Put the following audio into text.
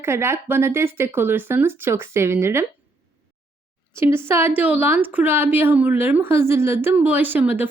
Bırakarak bana destek olursanız çok sevinirim. Şimdi sade olan kurabiye hamurlarımı hazırladım. Bu aşamada